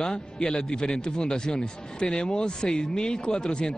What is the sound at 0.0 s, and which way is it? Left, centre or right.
Speech, centre.